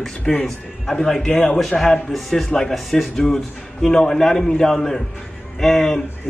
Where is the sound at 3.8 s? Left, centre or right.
Centre.